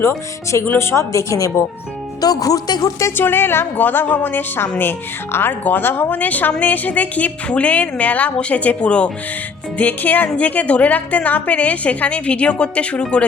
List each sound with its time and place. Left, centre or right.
0.0 s speech: left
2.2 s speech: left
3.2 s a woman's voice: left